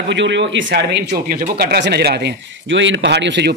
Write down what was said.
जो इस साइड में इन चोटियों से वो कटरा से नजर आते हैं, जो इन पहाड़ियों से जो।